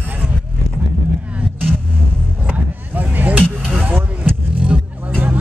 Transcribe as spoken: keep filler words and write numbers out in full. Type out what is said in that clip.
Like they've been performing.